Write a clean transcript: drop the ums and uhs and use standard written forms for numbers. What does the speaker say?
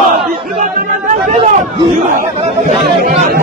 Viva Viva!